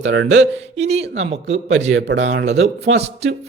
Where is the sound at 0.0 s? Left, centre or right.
Right.